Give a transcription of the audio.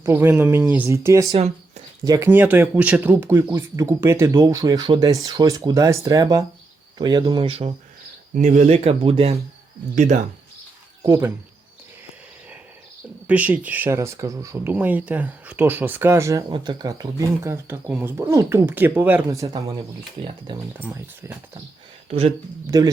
Повинно мені зійтися. Як ні, то якусь ще трубку якусь докупити довшу, якщо десь щось кудись треба, то я думаю, що невелика буде біда. Купимо. Пишіть, ще раз кажу, що думаєте, хто що скаже. От така турбінка в такому зборі. Ну, трубки повернуться, там вони будуть стояти, де вони там мають стояти. Там. То вже дивлячись.